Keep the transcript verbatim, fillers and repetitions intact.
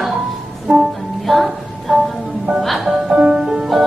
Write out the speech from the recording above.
Sebutannya kita akan membuat.